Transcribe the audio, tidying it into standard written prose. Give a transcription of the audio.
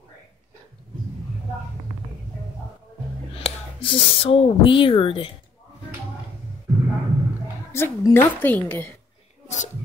This is so weird. There's like nothing.